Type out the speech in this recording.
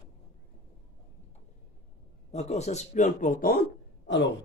D'accord, ça c'est plus important. Alors,